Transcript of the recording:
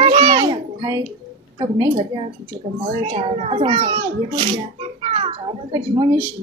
Kuv hais rau kuv me nkawd tias kuv tseem kawm ntawv tsam rov qab txog xav kuv thiab tias tsam koj tsis muaj nyiaj siv.